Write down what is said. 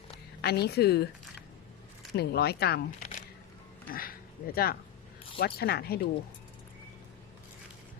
อันนี้คือ 100 กรัม เดี๋ยวจะ วัดขนาดให้ดู